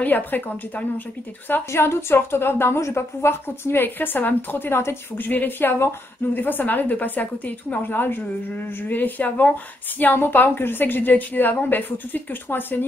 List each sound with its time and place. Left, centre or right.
0.0 s a woman's voice: left
1.7 s a woman's voice: left